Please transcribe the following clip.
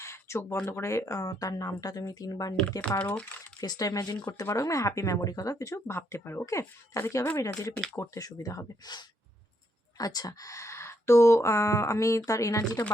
চোখ বন্ধ করে তার নামটা তুমি তিনবার নিতে পারো, ফেসটা ইমাজিন করতে পারো এবং হ্যাপি মেমোরি কথা কিছু ভাবতে পারো, ওকে? তাতে কী হবে, এনার্জিটা পিক করতে সুবিধা হবে। আচ্ছা, তো আমি তার এনার্জিটা।